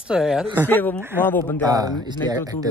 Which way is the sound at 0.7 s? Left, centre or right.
Left.